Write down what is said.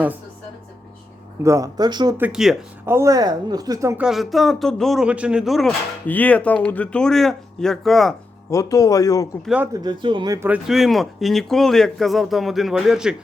Серце, печінка. Да, так що от таке. Але, ну, хтось там каже, та то дорого чи не дорого. Є та аудиторія, яка готова його купляти. Для цього ми працюємо. І ніколи, як казав там один Валерчик,